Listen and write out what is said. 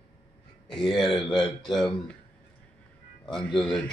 He added that under the